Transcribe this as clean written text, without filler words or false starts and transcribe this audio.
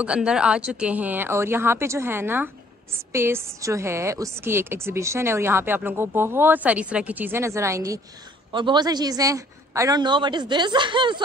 अंदर आ चुके हैं और यहाँ पे जो है ना स्पेस जो है उसकी एक एग्जीबिशन है और यहाँ पे आप लोगों को बहुत सारी इस तरह की चीज़ें नज़र आएंगी और बहुत सारी चीज़ें, I don't know what is this.